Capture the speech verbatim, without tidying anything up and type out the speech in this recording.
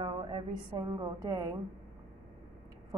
Every single day.